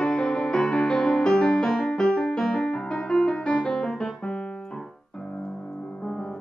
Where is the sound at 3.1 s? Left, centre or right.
Centre.